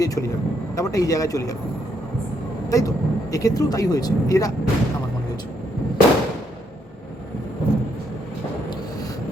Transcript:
চলে যাবে, ব্যাপারটা এই জায়গায় চলে যাবে, তাই তো? এক্ষেত্রেও তাই হয়েছে, এরা আমার মনে হয়েছে।